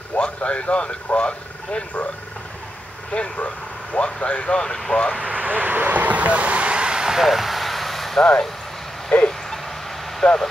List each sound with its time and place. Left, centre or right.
0.1 s speech: left
3.3 s speech: left; by 5.1 s centre
5.3 s speech: right; by 7.2 s centre
7.2 s vehicle: centre
8.2 s speech: centre
9.1 s a sound: left
10.2 s speech: centre